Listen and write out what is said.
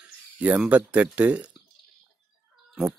88.